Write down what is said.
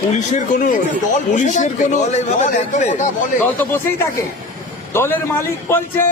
পুলিশের কোনো দল তো বসেই থাকে, দলের মালিক বলছে।